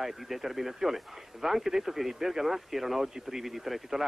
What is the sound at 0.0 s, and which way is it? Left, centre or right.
A man's voice, centre.